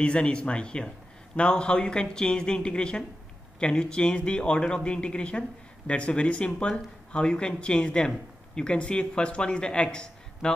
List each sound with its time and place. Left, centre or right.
0.0 s speech: left